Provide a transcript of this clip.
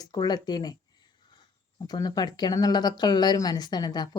സ്കൂളിലെത്തിന്. അപ്പോൾ ഒന്ന് പഠിക്കണം എന്നുള്ളതൊക്കെ ഉള്ളൊരു മനസ്സാണ്. ഇതാ.